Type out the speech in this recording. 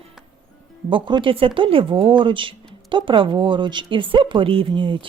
Бо крутяться то ліворуч, то праворуч і все порівнюють.